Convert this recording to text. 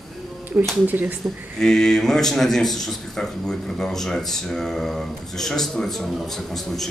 Очень интересно. И мы очень надеемся, что спектакль будет продолжать путешествовать. Он, во всяком случае,